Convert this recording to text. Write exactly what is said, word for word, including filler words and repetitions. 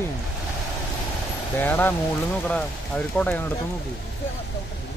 വേടാ മുകളിൽ നോക്കടാ, അവര് കൊടയണടുത്ത് നോക്ക്.